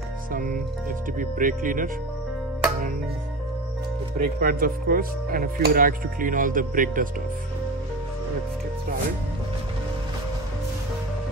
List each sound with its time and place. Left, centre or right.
0.3 s speech: centre
4.2 s speech: centre